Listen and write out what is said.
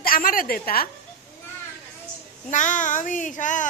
আমারে দে তা। না, আমি সব।